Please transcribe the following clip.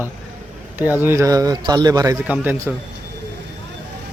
ते अजून इथं चाललंय भरायचं काम त्यांचं.